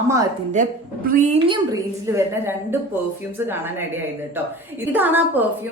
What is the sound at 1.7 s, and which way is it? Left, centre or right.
A woman's voice, centre.